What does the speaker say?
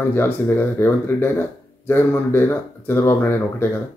చేయాల్సిందే కదా. రేవంత్ రెడ్డి అయినా, జగన్మోహన్ రెడ్డి అయినా, చంద్రబాబు నాయుడు అయినా ఒకటే కదా.